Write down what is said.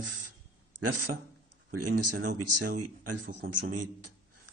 لفة، وال N ثانوي بتساوي 1500.